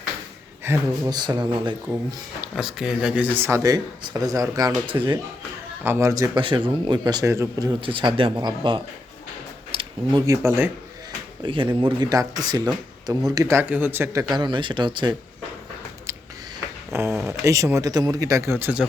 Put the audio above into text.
Hello, আসসালামু আলাইকুম। আজকে যাইতেছি ছাদে। ছাদে যাওয়ার কারণ হচ্ছে যে আমার যে পাশে রুম ওই পাশের উপরে হচ্ছে ছাদে আমার আব্বা মুরগি পালে, ওইখানে মুরগি ডাকতেছিল। তো মুরগি ডাকে হচ্ছে একটা কারণে, সেটা হচ্ছে এই সময়টাতে মুরগি ডাকে হচ্ছে যখন।